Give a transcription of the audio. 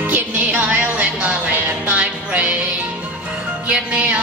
Give me oil in the lamp, I pray. Give me.